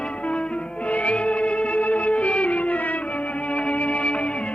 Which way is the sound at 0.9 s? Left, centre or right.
Left.